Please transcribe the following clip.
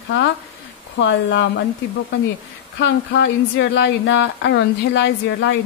Kha khuallam an ti bawk a ni. Khang kha in zirlai ina a rawn helai zirlai.